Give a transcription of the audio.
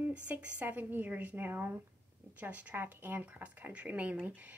6-7 years now, just track and cross country mainly.